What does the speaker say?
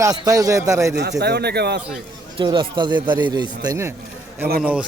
রাস্তায় যে দাঁড়াই রয়েছে, চৌরাস্তা যে দাঁড়িয়ে রয়েছে, তাই না? এমন অবস্থা।